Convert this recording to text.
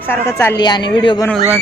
सारखं चालली आणि व्हिडिओ बनवत.